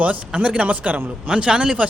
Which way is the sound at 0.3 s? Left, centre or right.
Right.